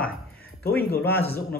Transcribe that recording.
Cấu hình của loa sử dụng là.